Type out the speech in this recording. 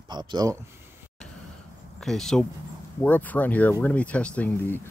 Pops out. Okay, so we're up front here. We're going to be testing the